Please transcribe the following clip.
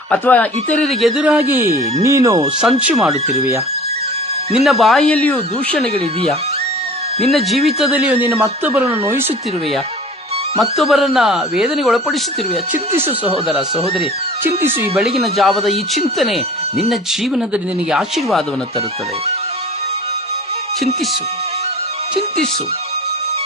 ಅಥವಾ ಇತರರಿಗೆ ಎದುರಾಗಿ ನೀನು ಸಂಚು ಮಾಡುತ್ತಿರುವೆಯಾ? ನಿನ್ನ ಬಾಯಿಯಲ್ಲಿಯೂ ದೂಷಣೆಗಳಿದೆಯಾ? ನಿನ್ನ ಜೀವಿತದಲ್ಲಿಯೂ ನೀನು ಮತ್ತೊಬ್ಬರನ್ನು ನೋಯಿಸುತ್ತಿರುವೆಯಾ? ಮತ್ತೊಬ್ಬರನ್ನ ವೇದನೆಗೆ ಒಳಪಡಿಸುತ್ತಿರುವೆಯಾ? ಚಿಂತಿಸು ಸಹೋದರ ಸಹೋದರಿ, ಚಿಂತಿಸು. ಈ ಬೆಳಗಿನ ಜಾವದ ಈ ಚಿಂತನೆ ನಿನ್ನ ಜೀವನದಲ್ಲಿ ನಿನಗೆ ಆಶೀರ್ವಾದವನ್ನು ತರುತ್ತದೆ. ಚಿಂತಿಸು, ಚಿಂತಿಸು.